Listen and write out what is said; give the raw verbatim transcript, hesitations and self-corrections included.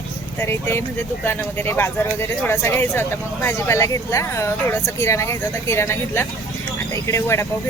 तर इथे म्हणजे दुकानं वगैरे, बाजार वगैरे थोडासा घ्यायचा होता. मग भाजीपाला घेतला, अं, थोडासा किराणा घ्यायचा होता, किराणा घेतला. आता इकडे वडापाव.